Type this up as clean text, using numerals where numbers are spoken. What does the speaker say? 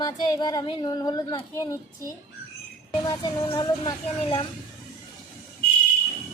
মাছে এবার আমি নুন হলুদ মাখিয়ে নিচ্ছি। মাছে নুন হলুদ মাখিয়ে নিলাম।